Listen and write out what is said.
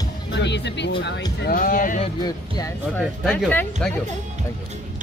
Money is a bit tight. And, yeah. Ah, Good, good. Yes. Okay, thank you. Thank you. Thank you.